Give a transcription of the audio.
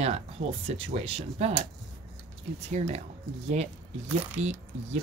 That whole situation, but it's here now. Yeah, yippee,